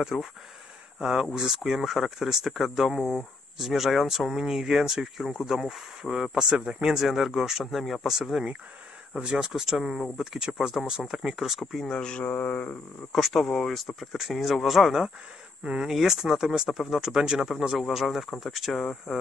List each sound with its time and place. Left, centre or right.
0.0 s speech: centre
8.2 s speech: centre
9.5 s speech: centre
11.8 s speech: centre
12.3 s mantra: left
13.1 s speech: centre
15.6 s speech: centre